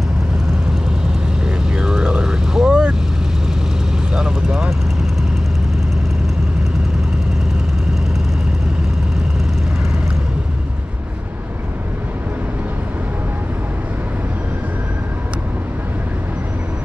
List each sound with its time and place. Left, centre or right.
1.7 s vehicle: right
4.1 s vehicle: centre